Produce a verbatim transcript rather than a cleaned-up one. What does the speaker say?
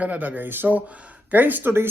Canada, guys. So guys, today's